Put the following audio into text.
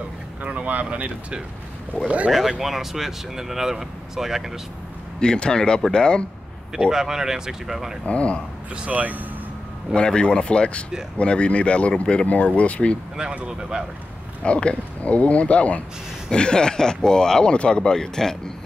I don't know why, but I needed two. What? I got like one on a switch and then another one. So like I can just... You can turn it up or down? 5500 and 6500. Oh. Just so like... Whenever you want to flex? Yeah. Whenever you need that little bit of more wheel speed? And that one's a little bit louder. Okay. Well, we want that one. Well, I want to talk about your tent.